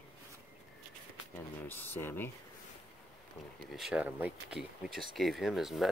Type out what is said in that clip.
And there's Sammy. I'm going to give you a shot of Mikey. We just gave him his medal.